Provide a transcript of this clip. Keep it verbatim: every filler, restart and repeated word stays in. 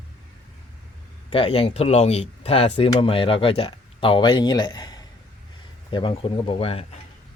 ก็ยังทดลองอีก ถ้าซื้อมาใหม่เราก็จะต่อไว้อย่างนี้แหละ แต่บางคนก็บอกว่า